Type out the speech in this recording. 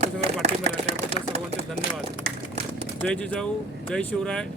सगळा पाठिंबा दिला, त्याबद्दल सर्वांचे धन्यवाद. जय जिजाऊ, जय शिवराय.